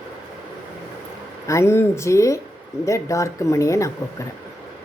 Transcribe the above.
5 இந்த டார்க் மணியை நான் கோக்கிறேன்.